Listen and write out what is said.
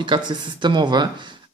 Aplikacje systemowe.